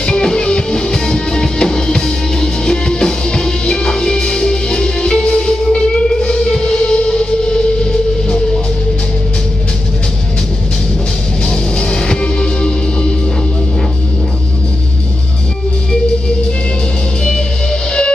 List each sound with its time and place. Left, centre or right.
0.0 s music: centre
11.4 s music: left